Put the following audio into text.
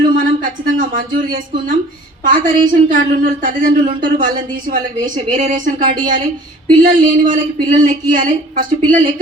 మనం ఖచ్చితంగా మంజూరు చేసుకుందాం. పాత రేషన్ కార్డులు ఉన్న తల్లిదండ్రులు ఉంటారు, వాళ్ళని తీసి వాళ్ళకి వేరే రేషన్ కార్డు ఇవ్వాలి. పిల్లలు లేని వాళ్ళకి పిల్లల్ని ఎక్కియాలి. ఫస్ట్ పిల్లలు.